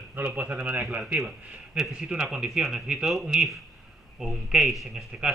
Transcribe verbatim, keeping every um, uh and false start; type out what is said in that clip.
No lo puedo hacer de manera declarativa. Necesito una condición, necesito un if o un case en este caso.